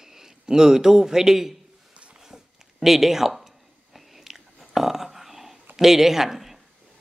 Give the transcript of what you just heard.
Người tu phải đi, đi để học, đi để hành.